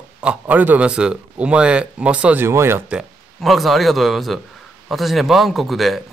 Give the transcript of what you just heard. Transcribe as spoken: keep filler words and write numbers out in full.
あ、ありがとうございます。お前、マッサージうまいなって。マークさん、ありがとうございます。私ね、バンコクで。